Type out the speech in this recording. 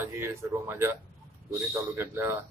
माझी सर्व माझ्या दोन्ही तालुक्यातल्या.